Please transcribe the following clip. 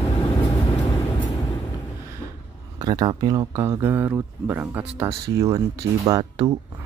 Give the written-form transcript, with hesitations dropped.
Kereta api lokal Garut berangkat stasiun Cibatu.